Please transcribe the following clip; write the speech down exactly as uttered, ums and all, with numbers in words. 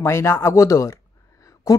महिना अगोदर.